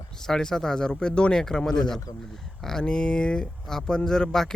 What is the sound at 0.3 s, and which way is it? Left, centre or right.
Speech, centre.